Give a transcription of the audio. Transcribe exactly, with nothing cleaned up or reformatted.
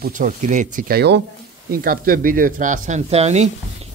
Pucold ki, lécike, jó? Inkább több időt rászentelni.